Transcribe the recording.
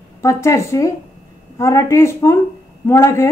பச்சரிசி, அரை டீஸ்பூன் மிளகு.